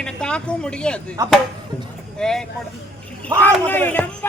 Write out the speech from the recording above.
என்ன தாக்கவும் முடியாது. அப்போ ஏய் போடு. வா, முதல்ல.